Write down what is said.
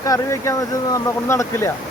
കറി വെക്കാന്ന് വെച്ചാൽ നമ്മളെ കൊണ്ട് നടക്കില്ല.